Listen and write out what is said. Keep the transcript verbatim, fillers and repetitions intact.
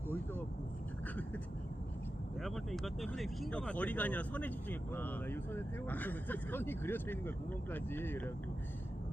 더 있어갖고. 내가 볼 때 이것 때문에 휜 거 같아. 거리가 아니라 선에 집중했구나. 어, 나 이 선에 태우려고 선이 그려져 있는 거야, 구멍까지. 그래갖고.